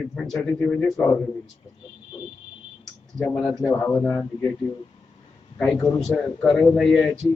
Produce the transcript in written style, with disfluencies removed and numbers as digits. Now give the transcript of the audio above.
ट्रीटमेंटसाठी ती म्हणजे flower remedies पद्धत. तिच्या मनातल्या भावना निगेटिव्ह काही करू नये याची.